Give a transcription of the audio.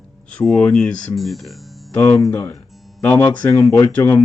소원이 있습니다. 다음날 남학생은 멀쩡한